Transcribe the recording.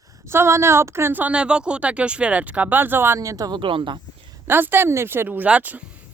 Są one obkręcone wokół takiego świereczka. Bardzo ładnie to wygląda. Następny przedłużacz.